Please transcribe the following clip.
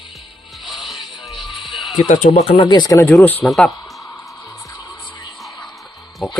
Kita coba kena guys, kena jurus, mantap. Oke.